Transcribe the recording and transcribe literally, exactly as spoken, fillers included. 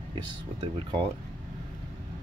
I guess is what they would call it.